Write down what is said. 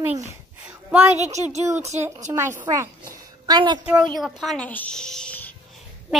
Why did you do to my friend? I'm gonna throw you a punish.